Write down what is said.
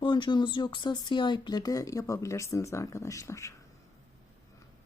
Boncuğunuz yoksa siyah iple de yapabilirsiniz arkadaşlar.